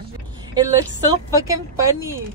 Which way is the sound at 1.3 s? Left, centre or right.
Centre.